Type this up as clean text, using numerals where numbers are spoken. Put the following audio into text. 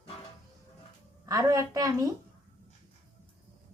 আরও একটা আমি।